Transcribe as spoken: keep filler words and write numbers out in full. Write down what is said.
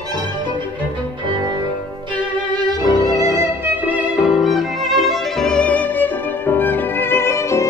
(no speech)